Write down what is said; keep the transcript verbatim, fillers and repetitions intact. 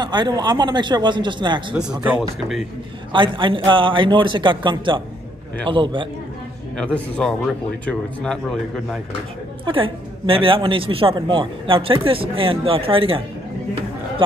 I don't. I want to make sure it wasn't just an accident. okay? This is dull as can be. I I, uh, I noticed it got gunked up Yeah. a little bit. Now this is all ripply too. It's not really a good knife edge. Okay, maybe that one needs to be sharpened more. Now take this and uh, try it again.